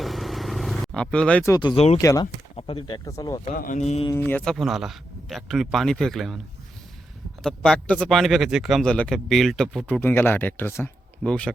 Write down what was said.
आपल्याला जायचं होतं जवळक्याला. आपला ते ट्रॅक्टर चालू होता आणि याचा फोन आला, ट्रॅक्टरने पाणी फेकलंय म्हणून. आता ट्रॅक्टरचं पाणी फेकायचं एक काम झालं की बेल्ट तुटून गेला हा ट्रॅक्टरचा, बघू शकता.